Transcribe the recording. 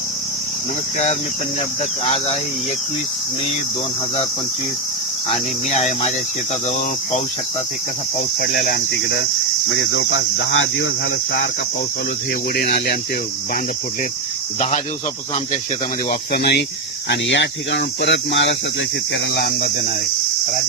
नमस्कार, मी पंजाब डख. आज आहे 21 मे 2025 आणि मी आहे माझ्या शेताजवळ. पाहू शकता ते कसा पाऊस पडलेला आहे आमच्या इकडं. म्हणजे जवळपास 10 दिवस झालं सारखा पाऊस चालूच. हे वडे नाले आमचे बांध फुटले. 10 दिवसापासून आमच्या शेतामध्ये वापसा नाही आणि या ठिकाणाहून परत महाराष्ट्रातल्या शेतकऱ्यांना अंदाज देणार आहे. राज्य.